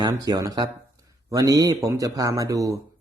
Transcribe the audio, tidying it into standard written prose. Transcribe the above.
น้ำเขียวนะครับ วันนี้ผมจะพามาดู